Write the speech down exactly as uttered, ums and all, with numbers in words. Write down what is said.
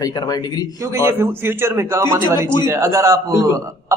करवाएं डिग्री, क्योंकि ये फ्यूचर में काम आने वाली चीज़ है। अगर आप।